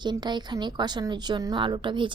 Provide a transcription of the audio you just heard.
চিকেনটা এখানে কষানোর জন্য আলুটা ভেজে।